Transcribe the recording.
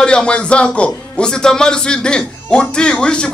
Ya mwenzako, usitamani si nini, utii, uishi.